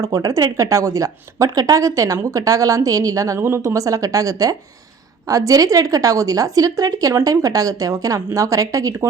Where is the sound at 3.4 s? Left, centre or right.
Right.